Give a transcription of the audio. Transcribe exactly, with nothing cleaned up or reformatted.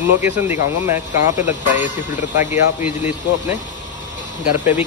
Location दिखाऊंगा मैं कहाँ पे लगता है एसी फिल्टर, ताकि आप इजीली इसको अपने घर पे भी।